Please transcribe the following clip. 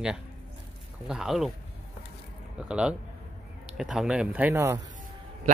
Nha, không có hở luôn, rất là lớn. Cái thân này mình thấy nó.